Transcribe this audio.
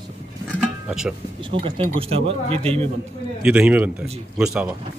अच्छा, इसको कहते हैं गोश्ताबा, ये दही में बनता है। ये दही में बनता है गोश्ताबा।